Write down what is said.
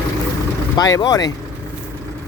ไปบ่นี่?